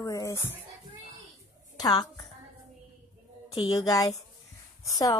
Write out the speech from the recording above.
Is talk to you guys. So.